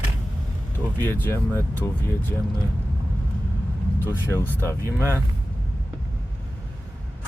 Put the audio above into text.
Tu wjedziemy, tu wjedziemy. Tu się ustawimy.